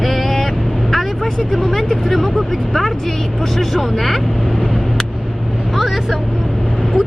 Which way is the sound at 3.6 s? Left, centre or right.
Centre.